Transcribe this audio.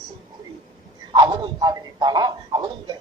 அவளும் காதலித்தானா, அவளும்.